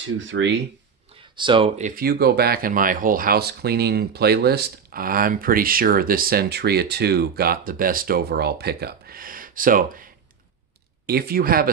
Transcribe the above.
2, 3. So if you go back in my whole house cleaning playlist, I'm pretty sure this Sentria 2 got the best overall pickup. So if you have a